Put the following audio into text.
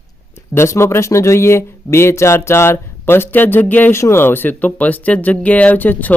10મો પ્રશ્ન જોઈએ. 2 4 4 પશ્ચાત જગ્યાએ શું આવશે? તો પશ્ચાત જગ્યાએ આવે છે 6.